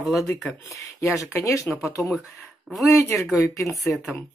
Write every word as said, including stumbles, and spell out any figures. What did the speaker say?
Владыка. Я же, конечно, потом их выдергаю пинцетом.